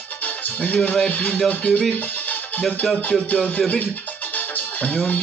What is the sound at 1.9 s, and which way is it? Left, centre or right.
Music, left.